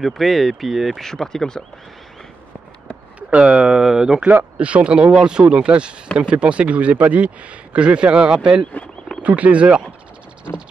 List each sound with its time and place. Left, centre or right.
0.0 s speech: centre
3.2 s speech: right
3.8 s speech: centre
4.6 s speech: right
9.2 s speech: right